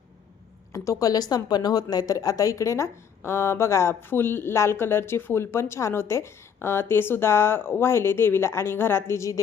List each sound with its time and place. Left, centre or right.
0.7 s speech: left